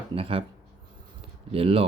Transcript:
นะครับ เหรียญหล่อ